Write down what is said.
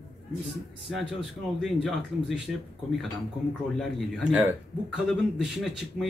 Sinan Çalışkanoğlu deyince aklımıza işte hep komik adam, komik roller geliyor. Hani Evet. bu kalıbın dışına çıkmayı